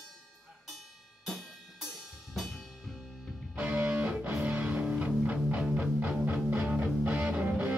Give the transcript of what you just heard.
(no speech)